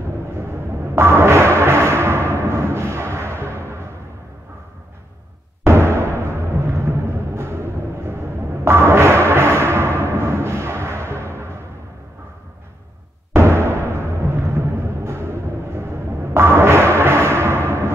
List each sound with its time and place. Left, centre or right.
0.9 s music: right
5.7 s timpani: right
8.6 s music: right
13.3 s music: right